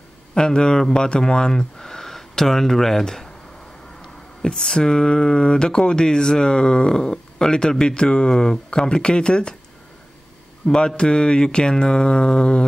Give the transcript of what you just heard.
and the bottom one turned red. It's the code is a little bit complicated, but you can